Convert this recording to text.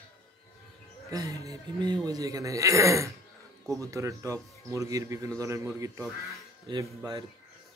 ওই যে এখানে কবুতরের টপ, মুরগির বিভিন্ন ধরনের মুরগির টপ, এ বাইরে।